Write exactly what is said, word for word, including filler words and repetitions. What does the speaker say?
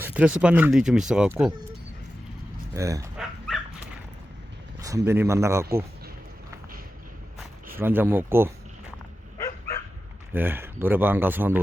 스트레스 받는 일이 좀 있어갖고, 예, 선배님 만나갖고 술 한잔 먹고, 예, 노래방 가서.